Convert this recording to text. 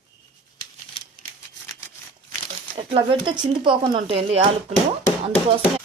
ఇట్లా పెడితే చిందిపోకుండా ఉంటాయండి యాలకులు, అందుకోసం.